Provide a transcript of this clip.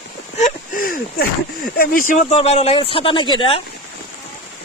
বৃষ্টির মধ্যে তোর বাইরে লাগে ছাতা নাকি এটা?